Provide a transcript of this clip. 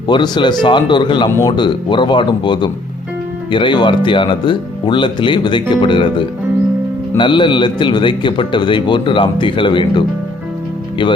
ஒரு சில சான்றோர்கள் நம்மோடு உறவாடும் போதும் இறை வார்த்தையானது உள்ளத்திலே விதைக்கப்படுகிறது. நல்ல நிலத்தில் விதைக்கப்பட்ட விதை போன்று நாம் திகழ வேண்டும். இவர்.